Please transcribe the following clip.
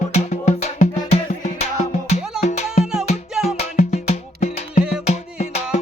డప్పు సంకలేసినాము. తెలంగాణ ఉద్యమానికి ఊపిరిలే ఊదినాము.